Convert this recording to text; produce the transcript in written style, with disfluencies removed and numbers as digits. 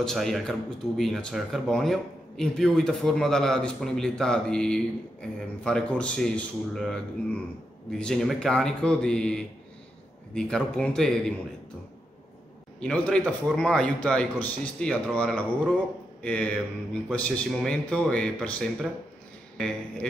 Tubi in acciaio al carbonio. In più Itaforma dà la disponibilità di fare corsi di disegno meccanico, di carroponte e di muletto. Inoltre Itaforma aiuta i corsisti a trovare lavoro in qualsiasi momento e per sempre. E